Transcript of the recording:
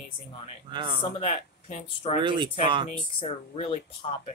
Amazing on it. Wow. Some of that pinstriping really techniques are really popping.